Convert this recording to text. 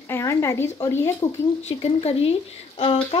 Ayan diaries और ये है cooking chicken curry का।